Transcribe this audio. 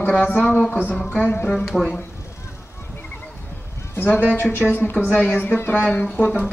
Гроза Лока замыкает брейкбой. Задача участников заезда правильным ходом.